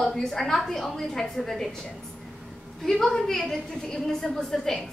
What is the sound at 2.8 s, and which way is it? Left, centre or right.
A woman's voice, centre.